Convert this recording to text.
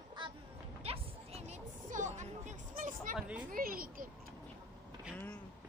Dust in it, so the smell is not really good.